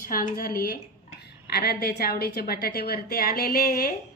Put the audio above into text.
छान झाली आहे. आराध्याच्या आवडीचे बटाटे वरती आलेले आहे.